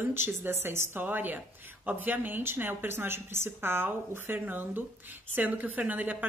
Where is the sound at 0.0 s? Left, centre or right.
Right.